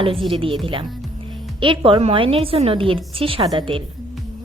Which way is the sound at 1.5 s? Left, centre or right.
Right.